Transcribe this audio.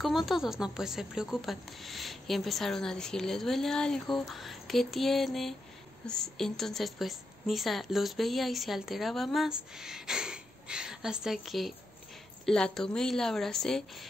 Como todos, no, pues se preocupan. Y empezaron a decirle, ¿duele algo? ¿Qué tiene? Entonces pues Nisa los veía y se alteraba más. Hasta que la tomé y la abracé.